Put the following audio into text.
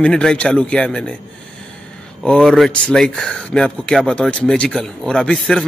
Mini drive चालू किया है मैंने और it's like मैं आपको क्या बताऊं, it's magical. और अभी सिर्फ